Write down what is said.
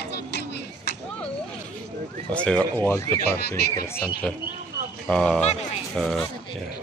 Asta e o altă parte interesantă a